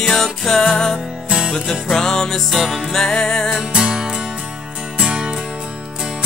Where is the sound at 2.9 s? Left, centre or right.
Centre.